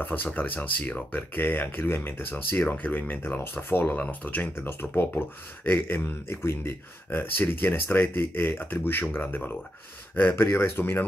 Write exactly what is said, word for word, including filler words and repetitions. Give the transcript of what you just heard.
A far saltare San Siro, perché anche lui ha in mente San Siro, anche lui ha in mente la nostra folla, la nostra gente, il nostro popolo e, e, e quindi eh, si ritiene stretti e attribuisce un grande valore. Eh, per il resto Milan.